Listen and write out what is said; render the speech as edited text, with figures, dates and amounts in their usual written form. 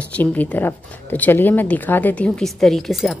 पश्चिम की तरफ। तो चलिए मैं दिखा देती हूँ किस तरीके से।